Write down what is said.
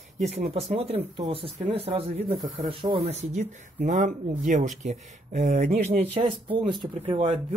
Если мы посмотрим, то со спины сразу видно, как хорошо она сидит на девушке. Нижняя часть полностью прикрывает.